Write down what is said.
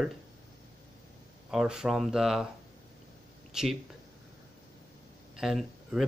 Or from the chip and